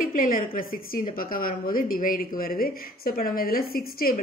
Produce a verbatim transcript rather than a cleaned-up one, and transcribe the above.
மல்டிப்ளைல இருக்கிற சிக்ஸ்டி இந்த பக்கம் வரும்போது டிவைடுக்கு வருது. ஸோ இப்போ நம்ம இதில் சிக்ஸ் டேபிள்.